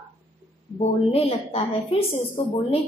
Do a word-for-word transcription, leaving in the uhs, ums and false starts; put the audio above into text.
बोलने लगता है, फिर से उसको बोलने।